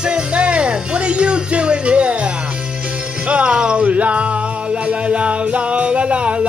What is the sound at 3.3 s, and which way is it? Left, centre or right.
Music, right.